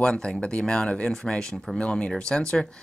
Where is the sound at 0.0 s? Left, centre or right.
Centre.